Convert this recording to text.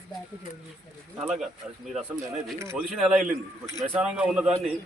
Back జరిగింది sir ఇది. అలాగా, అది మీరు అసలు అనేది పొజిషన్ ఎలా వెళ్ళింది? ఇప్పుడు శ్మశానంగా ఉన్నదాన్ని.